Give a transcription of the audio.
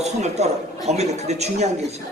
손을 떨어. 어머니들 근데 중요한 게 있어요.